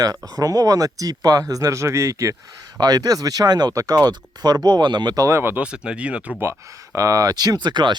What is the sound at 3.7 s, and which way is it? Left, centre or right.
Speech, right.